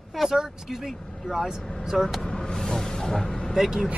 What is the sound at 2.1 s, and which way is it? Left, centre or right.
Vehicle, centre.